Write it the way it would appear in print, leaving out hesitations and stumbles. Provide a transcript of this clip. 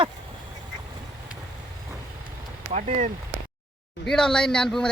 Patil. Beed online ज्ञानभूमीमध्ये.